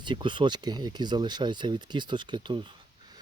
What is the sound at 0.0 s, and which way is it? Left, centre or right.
Speech, centre.